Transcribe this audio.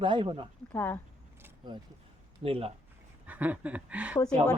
ไดเพิ่นว่า ค่ะ เออ นี่ล่ะ ผู้สิบ่